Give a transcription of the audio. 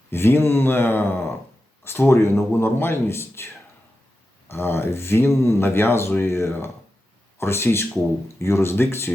Він створює нову нормальність, він нав'язує російську юрисдикцію.